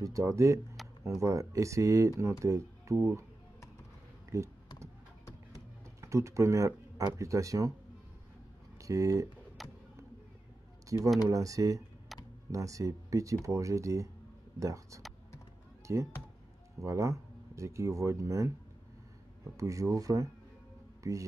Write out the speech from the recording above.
Plus tarder, on va essayer notre toute première application qui va nous lancer dans ces petits projets de Dart. Ok, voilà, j'écris void main, puis j'ouvre, puis.